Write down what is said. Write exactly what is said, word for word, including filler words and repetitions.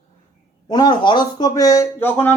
ওনার হরস্কোপে যখন।